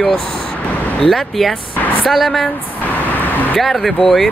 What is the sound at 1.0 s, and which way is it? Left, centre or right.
Speech, centre.